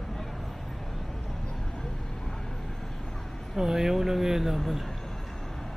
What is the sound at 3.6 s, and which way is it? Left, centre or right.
Speech, centre.